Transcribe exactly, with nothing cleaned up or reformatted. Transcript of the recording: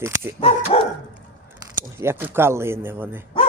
Ці, ой, як у калини вони.